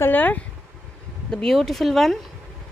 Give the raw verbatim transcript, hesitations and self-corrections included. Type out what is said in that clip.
Colour, the beautiful one.